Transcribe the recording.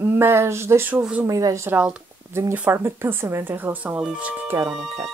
Mas deixou-vos uma ideia geral da minha forma de pensamento em relação a livros que quero ou não quero.